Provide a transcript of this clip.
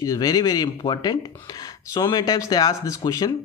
It is very, very important. So many times they ask this question.